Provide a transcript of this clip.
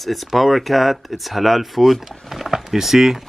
It's Power Cat, it's halal food. You see?